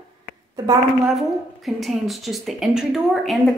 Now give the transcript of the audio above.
The bottom level contains just the entry door and the